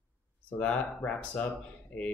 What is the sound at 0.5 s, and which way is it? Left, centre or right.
Speech, centre.